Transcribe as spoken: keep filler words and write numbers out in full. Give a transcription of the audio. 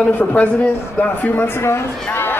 Running for president a few months ago?